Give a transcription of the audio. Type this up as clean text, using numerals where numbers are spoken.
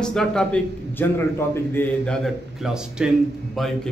دا topic general topic دی، دا د کلاس 10 bio.